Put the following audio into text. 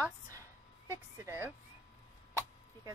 Fixative, because